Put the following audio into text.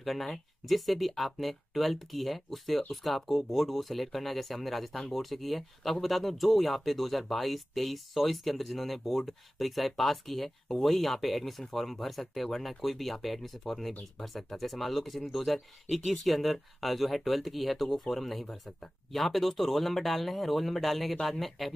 करना है। जिससे भी आपने 12th की है उससे उसका आपको बोर्ड वो सेलेक्ट करना है। जैसे हमने राजस्थान बोर्ड से की है तो आपको बता दूं जो यहाँ पे 2022, 23, 24 के अंदर जिन्होंने बोर्ड परीक्षाएं पास की है वही यहाँ पे एडमिशन फॉर्म भर सकते हैं, वरना कोई भी यहाँ पे एडमिशन फॉर्म नहीं भर सकता। जैसे मान लो किसी ने 2021 के अंदर जो है 12th की है तो वो फॉर्म नहीं भर सकता। यहाँ पे दोस्तों रोल नंबर डालना है। रोल नंबर डालने के बाद में।